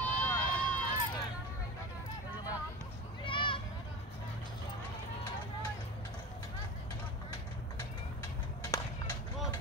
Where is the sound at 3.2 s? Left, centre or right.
Centre.